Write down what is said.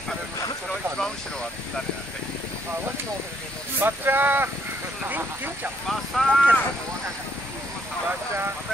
一番後ろは誰だ？ばっちゃん。ばっさん。ばっちゃん。